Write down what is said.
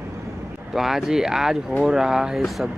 तो आज हो रहा है सब।